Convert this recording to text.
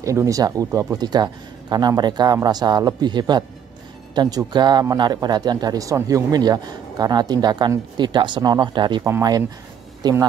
Indonesia U23 karena mereka merasa lebih hebat, dan juga menarik perhatian dari Son Heung-min ya, karena tindakan tidak senonoh dari pemain timnas.